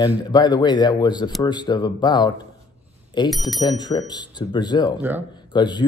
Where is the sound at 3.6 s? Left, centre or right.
Centre.